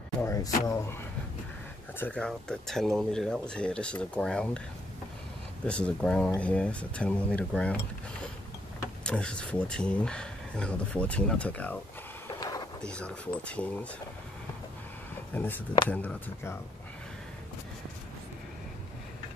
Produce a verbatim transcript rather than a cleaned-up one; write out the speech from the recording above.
All right, so I took out the ten millimeter that was here. This is a ground. This is a ground right here. It's a ten millimeter ground. This is fourteen, and another fourteen I took out. These are the fourteens. And this is the ten that I took out.